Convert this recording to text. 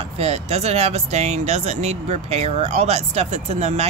fit, does it have a stain, does it need repair, all that stuff that's in the